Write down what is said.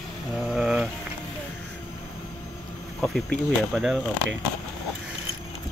Kok VPU ya, padahal oke.